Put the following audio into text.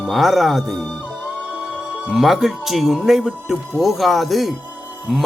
மாறாது. மகிழ்ச்சி உன்னை விட்டு போகாது.